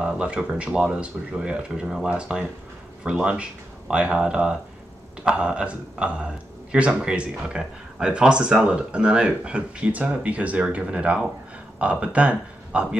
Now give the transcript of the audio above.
Leftover enchiladas, which we ate after dinner last night. For lunch, I had, here's something crazy, okay. I had pasta salad, and then I had pizza because they were giving it out. But then, me